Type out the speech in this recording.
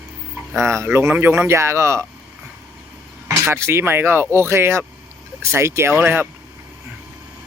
ลงน้ำยงน้ำยาก็ ขัดสีใหม่ก็โอเคครับ ใสแจ๋วเลยครับ